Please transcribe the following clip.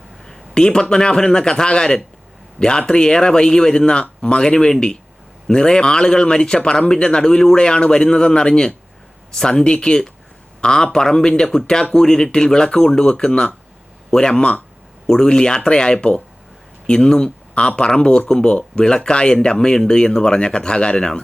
T Padmanabhan എന്ന കഥാകാരൻ രാത്രി ഏറെ വൈകി വരുന്ന മകന് വേണ്ടി നിറയെ ആളുകൾ മരിച്ച പറമ്പിന്റെ നടുവിലൂടെയാണ് വരുന്നതെന്നറിഞ്ഞ് സന്ധ്യയ്ക്ക് ആ പറമ്പിന്റെ കുറ്റാക്കൂരിരുട്ടിൽ വിളക്ക് കൊണ്ടുവെക്കുന്ന ഒരമ്മ ഒടുവിൽ യാത്രയായപ്പോൾ ഇന്നും ആ പറമ്പ് ഓർക്കുമ്പോൾ വിളക്കായ എന്റെ അമ്മയുണ്ട് എന്ന് പറഞ്ഞ കഥാകാരനാണ്.